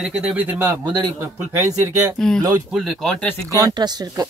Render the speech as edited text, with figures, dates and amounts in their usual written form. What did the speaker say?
இருக்குது எப்படி தெரியுமா? முன்னாடி ஃபுல் ஃபேன்சி இருக்கு, blouse full contrast இருக்கு. கான்ட்ராஸ்ட் இருக்கு.